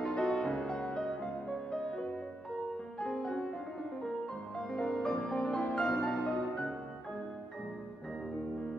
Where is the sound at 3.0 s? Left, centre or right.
Centre.